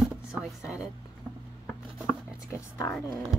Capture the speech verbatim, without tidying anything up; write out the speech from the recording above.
So excited. Let's get started.